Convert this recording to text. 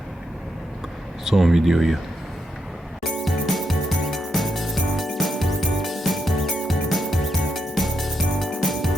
Son videoyu.